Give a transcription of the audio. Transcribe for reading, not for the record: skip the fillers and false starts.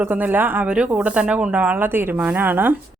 കൊടുക്കുന്നില്ല. അവർ കൂടെ തന്നെ കൊണ്ടുപോകാനുള്ള തീരുമാനമാണ്.